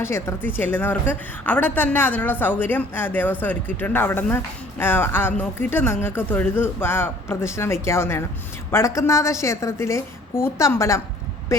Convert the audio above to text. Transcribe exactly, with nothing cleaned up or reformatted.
ക്ഷേത്രത്തിൽ ചെല്ലുന്നവർക്ക് അവിടെ തന്നെ അതിനുള്ള സൗകര്യം ദേവസ്വം ഒരുക്കിയിട്ടുണ്ട്. അവിടെ നിന്ന് നോക്കിയിട്ട് നിങ്ങൾക്ക് തൊഴുത് പ്രദക്ഷിണം വയ്ക്കാവുന്നതാണ്. വടക്കുന്നാഥ ക്ഷേത്രത്തിലെ കൂത്തമ്പലം.